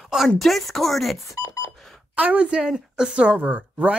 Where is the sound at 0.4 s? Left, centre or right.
Centre.